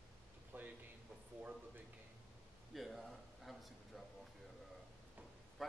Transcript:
To play a game before the big game? Yeah, I haven't seen the drop off yet.